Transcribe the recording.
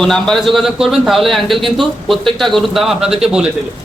নাম্বারে যোগাযোগ করবেন, তাহলে আঙ্কেল কিন্তু প্রত্যেকটা গরুর দাম আপনাদেরকে বলে দেবে।